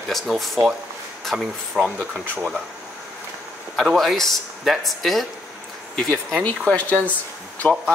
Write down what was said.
There's no fault coming from the controller. Otherwise, that's it. If you have any questions, drop